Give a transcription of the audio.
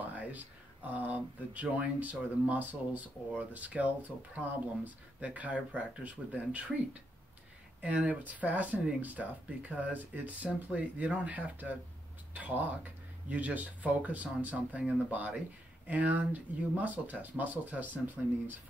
The joints or the muscles or the skeletal problems that chiropractors would then treat. And it's fascinating stuff because it's simply, you don't have to talk, you just focus on something in the body and you muscle test. Muscle test simply means